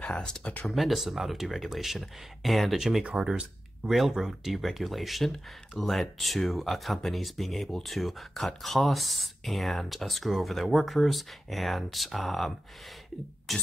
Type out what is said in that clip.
passed a tremendous amount of deregulation, and Jimmy Carter's railroad deregulation led to companies being able to cut costs and screw over their workers and just